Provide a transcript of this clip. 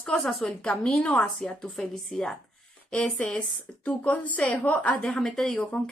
Cosas o el camino hacia tu felicidad. Ese es tu consejo. Ah, déjame te digo con qué.